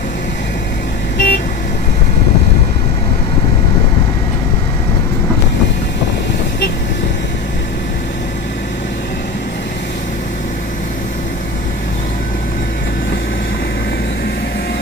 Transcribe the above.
(no speech)